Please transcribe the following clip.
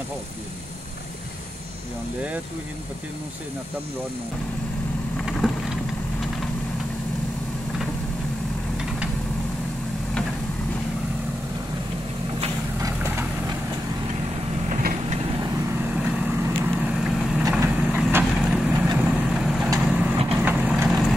Lhohpi. Jongle tuhin Pathen lungsetna tamjo nung.